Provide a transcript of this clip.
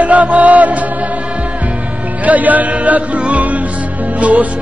El amor que allá en la cruz nos.